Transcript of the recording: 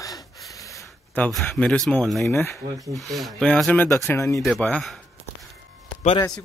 तब मेरे उसमें ऑनलाइन है, तो यहाँ से मैं दक्षिणा नहीं दे पाया। पर ऐसी।